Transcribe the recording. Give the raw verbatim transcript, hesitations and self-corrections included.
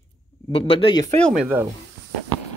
But, but do you feel me, though?